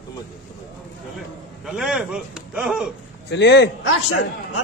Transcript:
चले चले। चलिए। एक्शन।